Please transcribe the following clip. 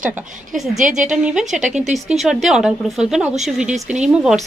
টাকা, ঠিক আছে? যে যেটা নেবেন সেটা কিন্তু স্ক্রিনশট দিয়ে অর্ডার করে ফেলবেন। অবশ্যই ভিডিও স্ক্রিনে ইমো হোয়াটসঅ্যাপ।